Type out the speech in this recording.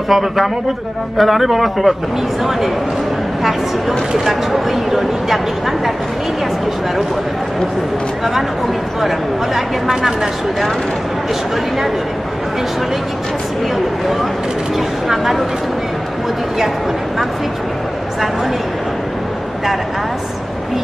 صاحب زمان بود، علنی با من صحبت کرد. میزان تحصیلات بچه های ایرانی دقیقا در خیلی از کشورها بالاتر و من امیدوارم، حالا اگر منم نشدم اشکالی نداره، انشالله یک کسی بیاد کار که همه رو بتونه مدیریت کنه. من فکر می‌کنم زنان ایران در اصل.